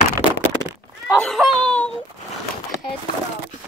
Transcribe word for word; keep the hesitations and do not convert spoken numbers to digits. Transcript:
Oh! Headshot.